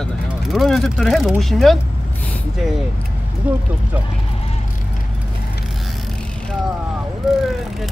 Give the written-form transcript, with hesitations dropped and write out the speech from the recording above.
이런 연습들을 해 놓으시면 이제 무서울 게 없죠. 자, 오늘 이제.